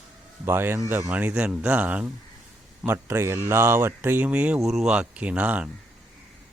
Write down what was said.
பயந்த மனிதன்தான் மற்ற எல்லாவற்றையுமே உருவாக்கினான்.